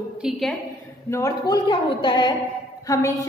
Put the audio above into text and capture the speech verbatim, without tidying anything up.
ठीक है। North pole क्या होता है, हमेशा।